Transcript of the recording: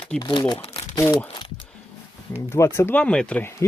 Було по 22 метри. І